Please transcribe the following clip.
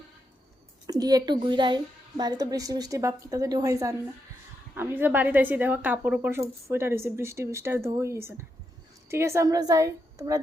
গিয়ে একটু ঘুরাই। বাড়িতে বৃষ্টি বৃষ্টি বাপ কিতা যদি হয় জান না। আমি যে বাড়িতে আইছি, দেখো কাপড় উপর সব ফুটা রয়েছে, বৃষ্টি বৃষ্টি আর ধুই হয়েছে না। ঠিক আছে, আমরা যাই, তোমরা।